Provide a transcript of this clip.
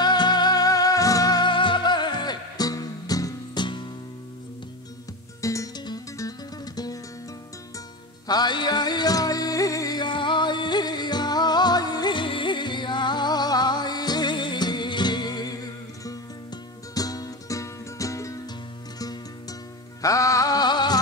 Ay, ay, ay, ay, ay, ay.